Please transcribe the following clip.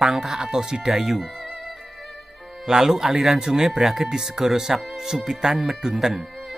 Pangkah atau Sidayu. Lalu aliran sungai berakhir di Segoro Supitan Medunten.